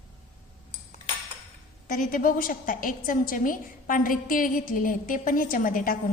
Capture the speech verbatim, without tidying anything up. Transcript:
तर इथे बघू शकता, एक चमचा मी पांढरे तीळ घेतलेले आहेत, ते पण ह्याच्यामध्ये टाकून.